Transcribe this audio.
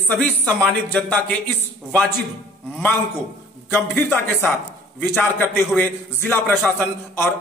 सभी सम्मानित जनता के इस वाजिब मांग को गंभीरता के साथ विचार करते हुए जिला प्रशासन और